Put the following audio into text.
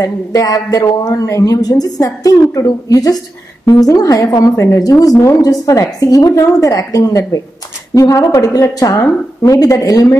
And they have their own inhibitions. It's nothing to do. You're just using a higher form of energy who's known just for that. See, even now they're acting in that way. You have a particular charm, maybe that element.